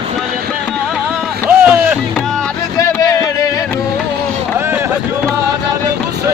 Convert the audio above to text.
غسل دیواں، سنگار دے ویہڑے نوں، ہنجواں نال غسل۔